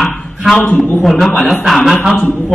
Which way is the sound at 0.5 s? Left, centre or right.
Left.